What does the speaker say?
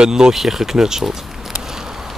Een notje geknutseld.